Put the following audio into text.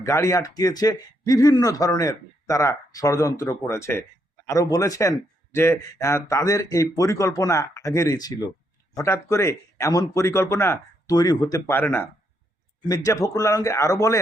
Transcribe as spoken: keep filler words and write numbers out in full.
গাড়ি আটকিয়েছে, বিভিন্ন ধরনের তারা ষড়যন্ত্র করেছে। আরও বলেছেন যে তাদের এই পরিকল্পনা আগেরই ছিল, হঠাৎ করে এমন পরিকল্পনা তৈরি হতে পারে না। মির্জা ফখরুল আলমগীর আরও বলেন।